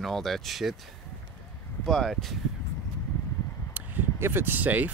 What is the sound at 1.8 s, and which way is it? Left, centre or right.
Speech, centre.